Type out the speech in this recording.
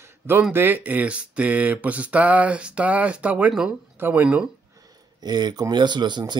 Donde, pues está bueno, está bueno. Como ya se los enseñé.